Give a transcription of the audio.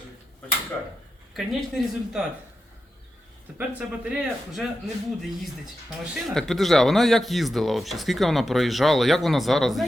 Почекай. Конечний результат. Тепер ця батарея вже не буде їздити на машинах. Так підожди, а вона як їздила взагалі? Скільки вона проїжджала, як вона зараз Вона